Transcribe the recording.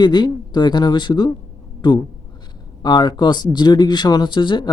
দিই, তো এখানে হবে শুধু 2। আর কস 0 ডিগ্রি সমান হচ্ছে যে